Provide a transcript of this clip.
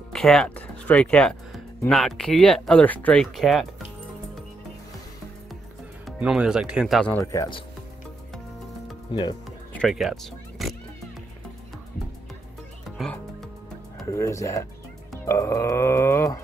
Cat, stray cat, not yet, other stray cat. Normally there's like 10,000 other cats. You know, stray cats. Who is that? Oh.